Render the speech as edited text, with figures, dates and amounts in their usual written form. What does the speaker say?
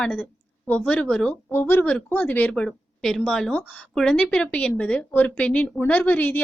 ஒவ்வொருவருக்கும் அது வேறுபடும். பெரும்பாலும் குழந்தை பிறப்பு என்பது ஒரு பெண்ணின் உணர்வு ரீதியான.